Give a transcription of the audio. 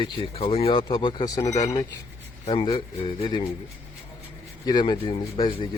Kalın yağ tabakasını delmek hem de dediğim gibi giremediğimiz bezle.